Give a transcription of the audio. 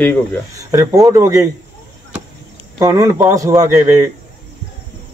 ठीक हो गया। रिपोर्ट हो गई, कानून पास हुआ कि भाई।